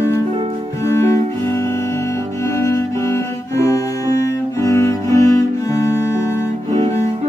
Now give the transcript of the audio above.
(no speech)